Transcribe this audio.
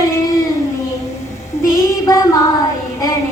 നീ ദീപമായിടണേ.